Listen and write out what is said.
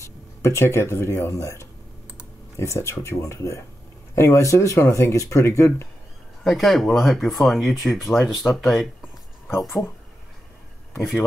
But check out the video on that, if that's what you want to do. Anyway, so this one I think is pretty good. Okay, well, I hope you'll find YouTube's latest update helpful. If you